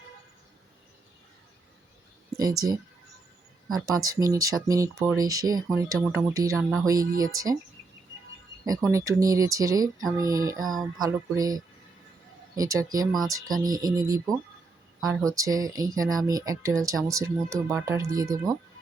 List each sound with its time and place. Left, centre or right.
2.4 s speech: centre
3.8 s speech: centre
8.9 s speech: centre
10.7 s music: centre
11.0 s speech: centre
15.0 s music: centre
15.4 s speech: centre